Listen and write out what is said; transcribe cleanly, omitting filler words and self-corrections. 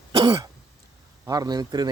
Гарний електричний.